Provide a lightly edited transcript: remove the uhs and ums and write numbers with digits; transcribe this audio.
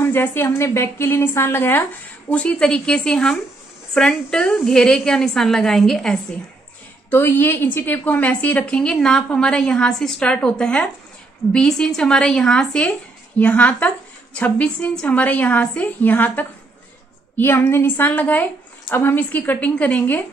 जैसे हमने बैक के लिए निशान लगाया उसी तरीके से हम फ्रंट घेरे का निशान लगाएंगे ऐसे। तो ये इंची टेप को हम ऐसे ही रखेंगे। नाप हमारा यहाँ से स्टार्ट होता है, 20 इंच हमारा यहाँ से यहाँ तक, 26 इंच हमारा यहाँ से यहाँ तक, ये हमने निशान लगाए। अब हम इसकी कटिंग करेंगे।